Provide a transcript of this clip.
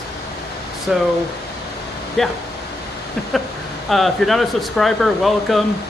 So, yeah. If you're not a subscriber, welcome.